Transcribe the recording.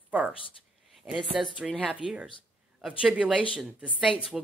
first. And it says 3.5 years of tribulation. The saints will